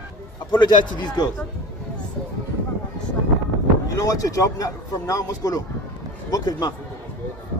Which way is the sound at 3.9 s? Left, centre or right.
Left.